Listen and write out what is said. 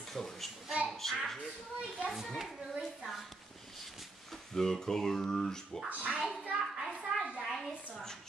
Colors book. But actually, guess what I really saw? The colors book. I saw a dinosaur.